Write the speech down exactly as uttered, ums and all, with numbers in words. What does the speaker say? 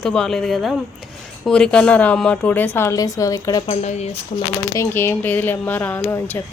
బాగాలేదు కదా, ఊరికన్నా రామ్మా, two days holidays కదా, ఇక్కడే పండగ చేసుకుందామంటే ఇంకేం లేదులే అమ్మా రాను అని చెప్పి.